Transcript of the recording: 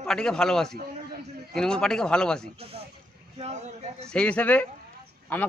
পার্টিকে ভালোবাসি, তৃণমূল পার্টিকে ভালোবাসি, সেই হিসেবে আমাকে।